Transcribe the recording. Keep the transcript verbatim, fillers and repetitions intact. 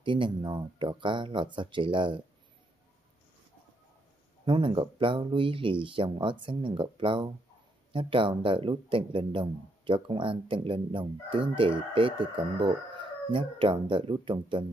Tí nằng nọ trọ cá lọt giọt chế lợ. Nó nằng gọc lâu lưu ý lì dòng ót sáng nằng gọc lâu. Nhớ trào đợi lút tỉnh lần đồng cho công an tỉnh lần đồng tương để bê từ cán bộ nhắc tròn đợi lút trong tuần.